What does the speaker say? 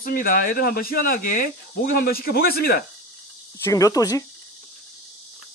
좋습니다. 애들 한번 시원하게 목욕 한번 시켜보겠습니다. 지금 몇 도지?